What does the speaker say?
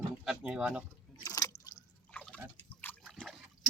At ngay wano.